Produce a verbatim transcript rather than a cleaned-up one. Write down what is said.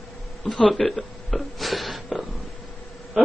Fuck it.